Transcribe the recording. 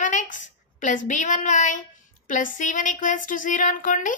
X plus b1y plus c1 equals to 0 అనుకోండి.